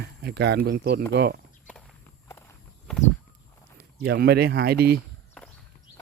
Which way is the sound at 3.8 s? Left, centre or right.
Right.